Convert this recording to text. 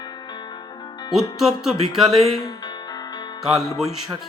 উত্তপ্ত বিকালে কালবৈশাখী।